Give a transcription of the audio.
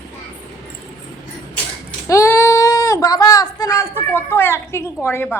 বাবা আসতে না আসতে কত অ্যাক্টিং করে বাবা।